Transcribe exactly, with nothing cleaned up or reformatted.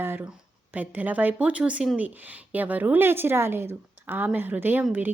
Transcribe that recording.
పెద్దల వైపు చూసింది. ఎవరూ లేచి రాలేదు. ఆమె హృదయం విరిగి.